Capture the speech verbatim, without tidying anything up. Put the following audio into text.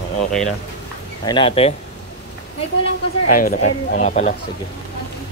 Okay na. Ay na ate. May kulang pa, sir. Ay, wala pa. Oo nga pala. Sige.